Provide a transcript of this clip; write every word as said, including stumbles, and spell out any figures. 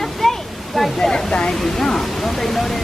Now that thing can jump. Don't they know that?